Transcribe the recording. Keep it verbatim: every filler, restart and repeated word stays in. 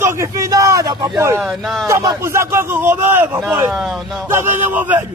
Que fiz nada, papai. Yeah, não, estamos acusar que eu roubei, papai. Não, não. Tá vendo, meu velho?